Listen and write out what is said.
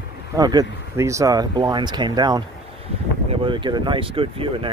Oh, good. These blinds came down. Be able to get a nice, good view in there.